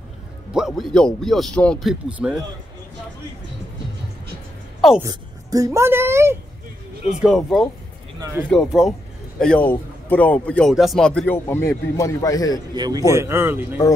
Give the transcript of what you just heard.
But we are strong peoples, man. Oh, B Money! What's good, bro? What's good, bro? Hey, yo, but yo, that's my video. My man B Money right here. Yeah, we here early, nigga.